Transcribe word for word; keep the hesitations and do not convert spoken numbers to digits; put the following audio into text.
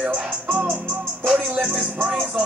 forty left his brains on.